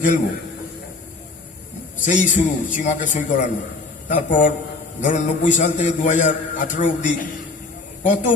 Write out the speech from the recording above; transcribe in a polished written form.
খেলবো, সেই শুরু সীমাকে সই করানো। তারপর ধরুন 90 সাল থেকে 2018 অবধি কত।